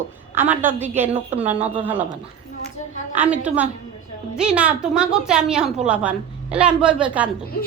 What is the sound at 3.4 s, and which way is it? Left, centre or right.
A woman's voice, centre.